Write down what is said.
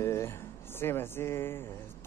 Sí, sí.